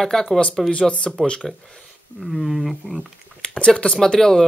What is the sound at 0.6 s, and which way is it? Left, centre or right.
Speech, left.